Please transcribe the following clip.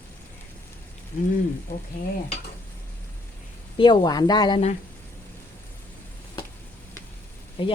โอเค เปรี้ยวหวานได้แล้วนะ